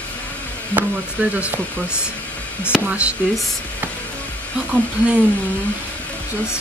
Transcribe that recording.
You know what? Let's just focus and smash this. Not complaining, just.